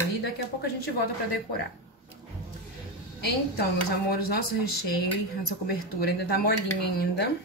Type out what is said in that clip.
E daqui a pouco a gente volta pra decorar. Então, meus amores, nosso recheio, nossa cobertura ainda tá molinha ainda.